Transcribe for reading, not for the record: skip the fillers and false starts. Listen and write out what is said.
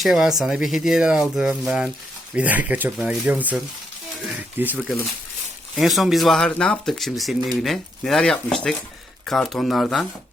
Şey var, sana bir hediyeler aldım ben. Bir dakika, çok merak ediyor musun? Geç bakalım. En son biz Bahar ne yaptık şimdi senin evine? Neler yapmıştık kartonlardan?